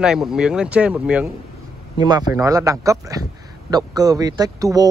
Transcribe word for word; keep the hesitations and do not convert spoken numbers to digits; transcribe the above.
Này một miếng lên trên một miếng, nhưng mà phải nói là đẳng cấp đấy. Động cơ VTEC Turbo.